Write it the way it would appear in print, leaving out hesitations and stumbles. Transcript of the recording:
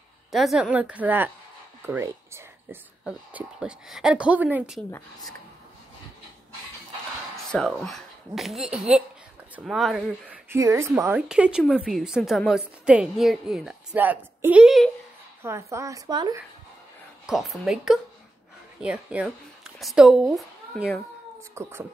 Doesn't look that great. This other two place. And a COVID-19 mask. So, got some water. Here's my kitchen review since I'm most staying here eating that snacks. My fly water, coffee maker, yeah, stove, yeah. Let's cook some.